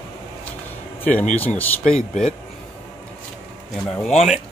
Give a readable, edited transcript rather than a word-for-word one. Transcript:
Okay, I'm using a spade bit, and I want it